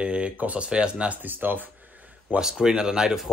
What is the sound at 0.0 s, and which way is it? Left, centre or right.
Speech, right.